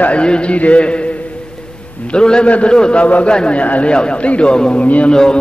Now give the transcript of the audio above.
အရေးကြီးတယ်။ သူတို့လည်းပဲ သူတို့သာဝကဉာဏ်အလျောက် သိတော်မူမြင်တော်မ